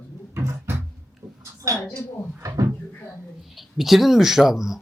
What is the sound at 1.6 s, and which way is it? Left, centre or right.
Speech, right.